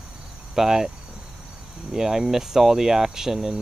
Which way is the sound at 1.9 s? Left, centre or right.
Centre.